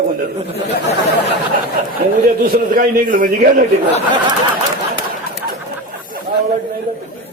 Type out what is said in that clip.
मग उद्या दुसरंच काही निघलं म्हणजे घ्या ना.